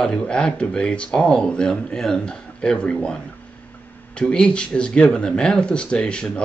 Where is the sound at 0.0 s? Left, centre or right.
Centre.